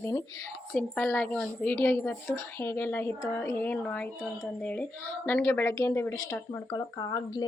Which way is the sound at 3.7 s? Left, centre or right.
Centre.